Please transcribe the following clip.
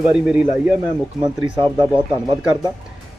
واری میری لائی ہے۔ میں مکھ منتری صاحب دا بہت دھنواد کردا۔